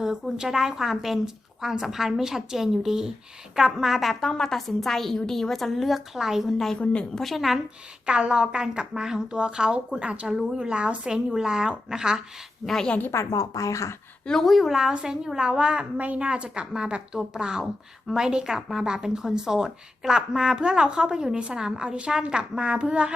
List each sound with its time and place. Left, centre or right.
0.0 s a woman's voice: centre
6.7 s a woman's voice: left
7.2 s a woman's voice: centre
8.0 s a woman's voice: centre
12.6 s speech: centre
13.1 s speech: left
14.3 s a woman's voice: centre
14.9 s a woman's voice: centre